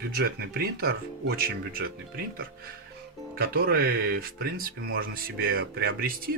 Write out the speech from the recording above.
Бюджетный принтер, очень бюджетный принтер, который, в принципе, можно себе приобрести.